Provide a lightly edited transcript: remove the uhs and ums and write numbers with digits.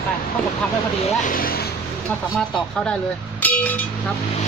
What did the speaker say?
เพราะผมทำไว้พอดีแล้ว ก็สามารถตอกเข้าได้เลย ครับ